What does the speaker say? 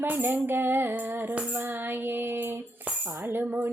வணங்க அருள்வாயே. ஆளுமுனி.